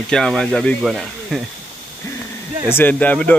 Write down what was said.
Can't manage a big one. The same time I done.